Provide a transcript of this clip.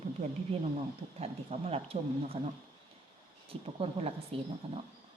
เพื่อนๆพี่ๆน้องๆทุกท่านที่เขามารับชมเนาะค่ะเนาะ คลิปประควรคนรักเกษตรเนาะค่ะเนาะ